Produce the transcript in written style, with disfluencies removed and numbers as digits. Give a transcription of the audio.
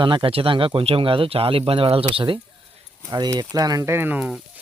అన్న ఖచ్చితంగా కొంచెం కాదు, చాలా ఇబ్బంది పడాల్సి వస్తుంది. అది ఎట్లా అంటే నేను.